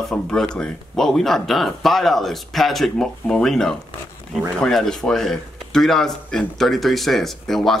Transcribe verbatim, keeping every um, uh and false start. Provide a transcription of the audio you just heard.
From Brooklyn. Whoa, we not done. Five dollars. Patrick Mo- Moreno. He Moreno. pointed at his forehead. Three dollars and thirty-three cents. Been watching.